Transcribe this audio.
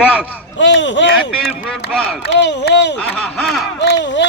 Box. Apple fruit box. ఆహాహా.